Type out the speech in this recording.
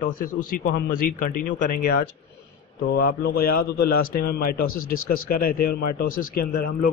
Mitosis, उसी को हम मज़ीद कंटिन्यू करेंगे आज। तो आप लोगों को याद हो तो लास्ट टाइम हम माइटोसिस डिस्कस कर रहे थे और माइटोसिस के अंदर हम लोग।